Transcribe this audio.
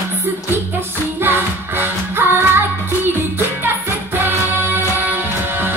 好きかしら、はっきり聞かせて。